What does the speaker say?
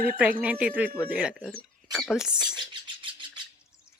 Pregnant ಇದ್ರು ಇರ್ಬೋದು, ಹೇಳಕ್ಕಾಗಲ್ಲ. ಕಪಲ್ಸ್.